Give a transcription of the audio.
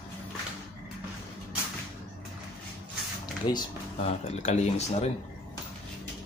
Guys, kalinis na rin.